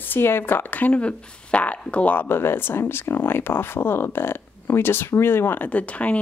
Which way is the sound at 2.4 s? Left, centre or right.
Left.